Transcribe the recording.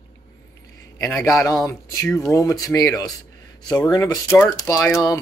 And I got 2 Roma tomatoes. So we're going to start by